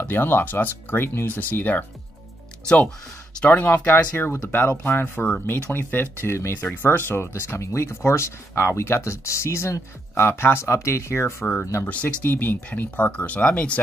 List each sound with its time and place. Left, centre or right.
0.0 s speech: left
3.4 s speech: left
3.7 s speech: left
5.0 s speech: left
11.9 s speech: left